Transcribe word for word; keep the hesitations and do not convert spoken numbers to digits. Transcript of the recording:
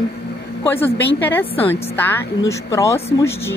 Coisas bem interessantes, tá? E nos próximos dias.